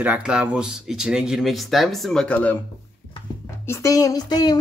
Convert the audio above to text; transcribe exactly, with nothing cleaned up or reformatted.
Draklavus, içine girmek ister misin bakalım? İsteyim, isteyim.